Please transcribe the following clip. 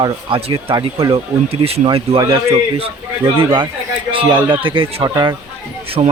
আর আজকের তারিখ হলো 29/9/2024 রবিবার। শিয়ালদা থেকে 6টার সময়।